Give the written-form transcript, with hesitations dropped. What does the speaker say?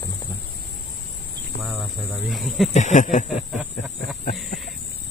Teman-teman. Malas saya tapi.